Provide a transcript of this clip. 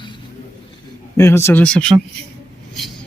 এই হচ্ছে রিসেপশন।